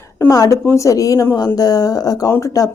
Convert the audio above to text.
நம்ம அடுப்பும் சரி, நம்ம அந்த கவுண்டர் டாப்.